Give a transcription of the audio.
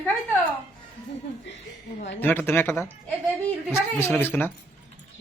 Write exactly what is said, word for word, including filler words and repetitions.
খাবি তো? তুমি একটা তুমি একটা দাও। এ বেবি, রুটি খাবি? বিস্কুট বিস্কুট না।